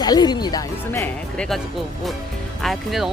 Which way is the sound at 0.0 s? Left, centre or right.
Centre.